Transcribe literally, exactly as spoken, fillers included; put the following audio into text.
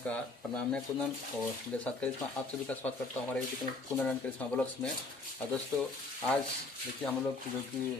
का प्रणाम, मैं कुंदन और मेरे साथ करिश्मा आप सभी का स्वागत करता हूँ हमारे YouTube channel Kundan and Karishma blogs में। और दोस्तों आज देखिए हम लोग जो कि।